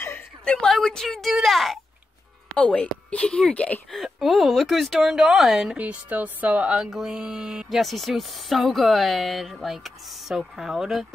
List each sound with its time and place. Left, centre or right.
0.5 s speech: centre
2.5 s speech: centre
3.9 s speech: centre
5.8 s a woman's voice: centre
6.8 s speech: centre